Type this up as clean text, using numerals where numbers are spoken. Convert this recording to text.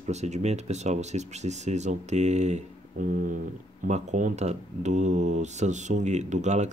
Procedimento, pessoal, vocês precisam ter uma conta do Samsung, do Galaxy.